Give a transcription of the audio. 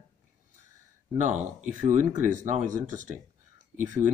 Now if you increase, now is interesting, if you